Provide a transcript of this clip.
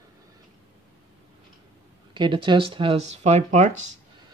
Okay, the test has 5 parts.